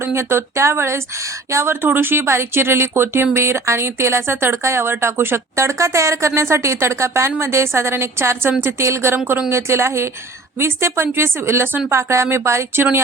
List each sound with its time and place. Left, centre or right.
0.0 s speech: right